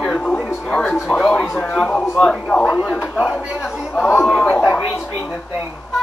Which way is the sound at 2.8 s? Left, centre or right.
Centre.